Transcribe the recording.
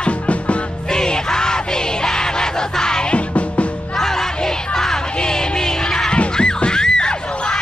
สีขาวสีแดงและสดใส เรารักที่สามัคคีมีวินัย